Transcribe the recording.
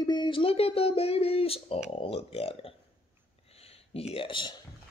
Babies, look at the babies. Oh, look at her. Yes.